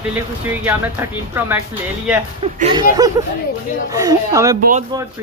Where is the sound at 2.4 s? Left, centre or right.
Centre.